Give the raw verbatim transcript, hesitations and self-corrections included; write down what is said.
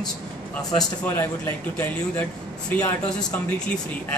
Uh, first of all, I would like to tell you that FreeRTOS is completely free.